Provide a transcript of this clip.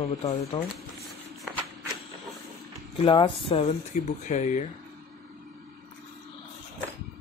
मैं बता देता हूँ, क्लास 7th की बुक है ये।